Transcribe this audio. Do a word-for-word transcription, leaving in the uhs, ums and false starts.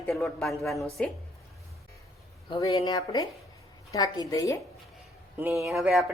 રીતે લોટ બાંધવાનો છે. હવે એને આપણે ઢાંકી દઈએ ને હવે આપણે.